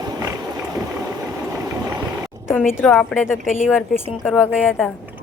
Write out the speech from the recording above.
તો મિત્રો, આપણે તો પહેલી વાર ફિશિંગ કરવા ગયા હતા.